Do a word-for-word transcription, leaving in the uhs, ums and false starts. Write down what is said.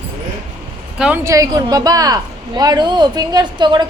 Count చేయకూడదు బాబా. వాడు ఫింగర్స్తో కూడా.